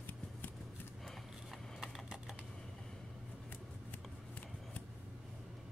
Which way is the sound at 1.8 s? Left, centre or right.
Centre.